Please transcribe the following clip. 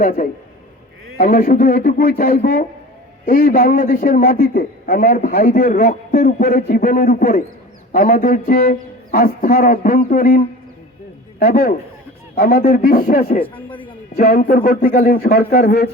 না চাই। আমরা শুধু এটুকুই চাইবো, এই বাংলাদেশের মাটিতে আমার ভাইদের রক্তের উপরে, জীবনের উপরে আমাদের যে আস্থার অভ্যন্তরীণ এবং আমাদের বিশ্বাসের যে অন্তর্বর্তীকালীন সরকার হয়েছে।